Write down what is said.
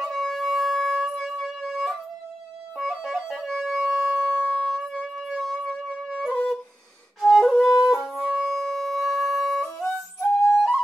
(no speech)